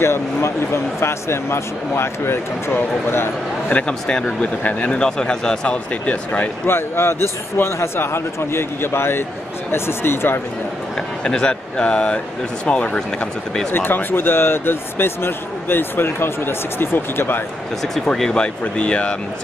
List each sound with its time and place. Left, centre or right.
0.0 s speech: left
3.7 s speech: centre
6.0 s speech: left
6.7 s speech: left
11.2 s speech: centre
13.7 s speech: left
17.9 s speech: centre